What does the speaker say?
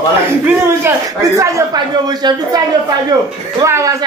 Vini monchè, vin salye fan yo monchè, vin salye fan yo. Wa, wa.